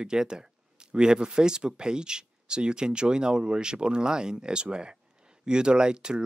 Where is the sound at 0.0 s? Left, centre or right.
Centre.